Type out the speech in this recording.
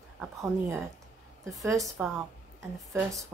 upon the earth, the first vial and the first